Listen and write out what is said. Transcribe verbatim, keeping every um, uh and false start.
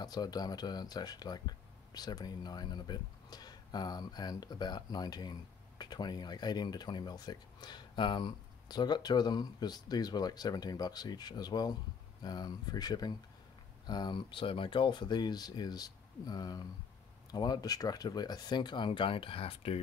Outside diameter, it's actually like seventy-nine and a bit, um, and about nineteen to twenty, like eighteen to twenty mil thick. Um, so I got two of them because these were like seventeen bucks each as well, um, free shipping. Um, so my goal for these is, um, I want it destructively. I think I'm going to have to